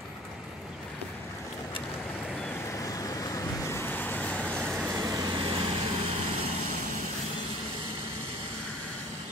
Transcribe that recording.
(no speech)